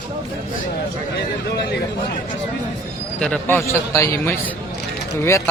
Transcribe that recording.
तर पाहू शकता ही म्हैस. वेता.